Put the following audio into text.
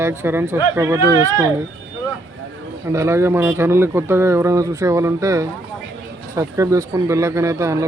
Like, share and subscribe అయితే చేసుకోండి. And అలాగే మన ఛానల్ని కొత్తగా ఎవరైనా చూసే వాళ్ళు ఉంటే సబ్స్క్రైబ్ చేసుకుని బెల్ ఐకాన్ అయితే ఆన్లో.